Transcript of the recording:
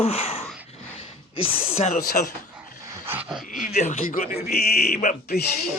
সারো সারো, এই দেখো কি করে রে বাপরে।